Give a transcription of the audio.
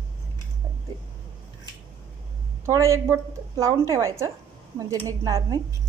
थोडं एक बोट लावून ठेवायचं म्हणजे निघणार नाही.